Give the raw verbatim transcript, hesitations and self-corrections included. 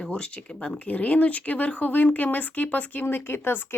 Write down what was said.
Горщики, банки, риночки, верховинки, миски, пасківники, тазки.